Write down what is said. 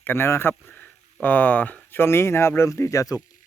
กันแล้วนะครับ ก็ช่วงนี้นะครับเริ่มที่จะสุก